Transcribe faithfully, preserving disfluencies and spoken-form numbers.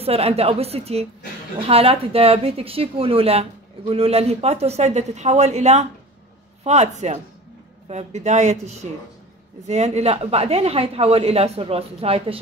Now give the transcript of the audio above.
يصير عنده obesity وحالات ال diabetic، شو يقولوا له؟ يقولوا له ال hepatocyte تتحول إلى fat cell، فبداية الشيء زين، إلى بعدين حيتحول إلى cirrhosis. هاي.